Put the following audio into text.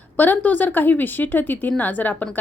परंतु जर काही विशिष्ट तिथींना जर आपण